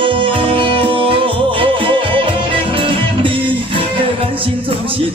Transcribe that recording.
你的眼神总是。